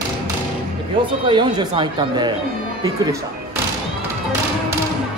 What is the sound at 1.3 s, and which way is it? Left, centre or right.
Speech, centre.